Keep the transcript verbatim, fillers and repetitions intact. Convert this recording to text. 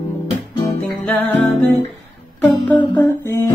Munting labi, papabae.